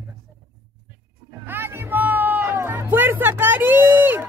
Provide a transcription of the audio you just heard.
¡Ánimo! ¡Fuerza, Cari!